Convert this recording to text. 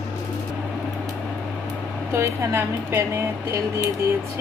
তো এখানে আমি প্যানে তেল দিয়ে দিয়েছি।